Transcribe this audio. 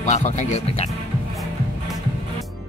ว่าค่อนข้างเยอะเหมือนกัน